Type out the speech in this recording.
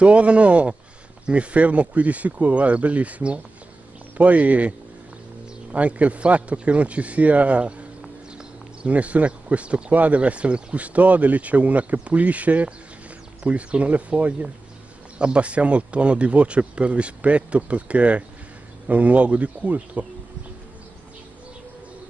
Torno, mi fermo qui di sicuro, guarda, è bellissimo. Poi anche il fatto che non ci sia nessuno, ecco, questo qua deve essere il custode, lì c'è una che pulisce, puliscono le foglie. Abbassiamo il tono di voce per rispetto, perché è un luogo di culto.